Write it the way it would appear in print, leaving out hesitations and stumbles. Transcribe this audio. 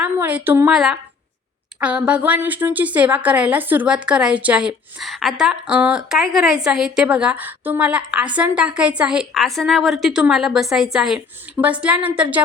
त्यामुळे तुम्हाला भगवान विष्णूंची सेवा करायला सुरुवात करायची आहे. आता काय करायचं आहे ते बघा, तुम्हाला आसन टाकायचं आहे, आसनावरती तुम्हाला बसायचं आहे. बसल्यानंतर ज्या